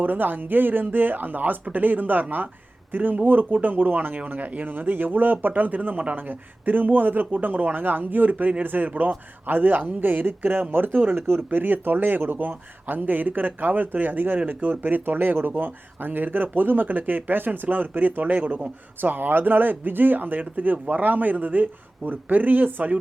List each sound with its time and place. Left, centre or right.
0.0 s speech: right
6.1 s speech: right
11.1 s speech: right
11.5 s speech: right
18.2 s speech: right
18.9 s speech: right